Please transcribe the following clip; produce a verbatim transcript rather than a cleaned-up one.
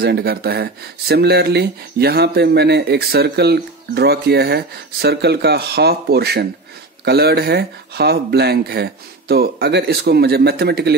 करता है। सिमिलरली यहाँ पे मैंने एक सर्कल ड्रॉ किया है, सर्कल का half portion coloured है, हाफ ब्लैंक है। तो अगर इसको मुझे मैथमेटिकली।